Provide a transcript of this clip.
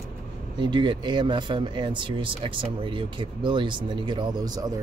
And you do get AM, FM, and Sirius XM radio capabilities, and then you get all those other